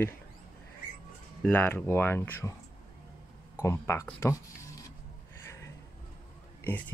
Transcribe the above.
Largo, ancho, compacto.